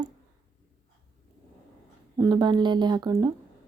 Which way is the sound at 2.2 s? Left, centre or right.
Centre.